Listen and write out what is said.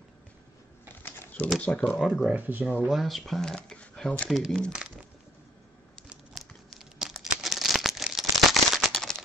So it looks like our autograph is in our last pack. How fitting.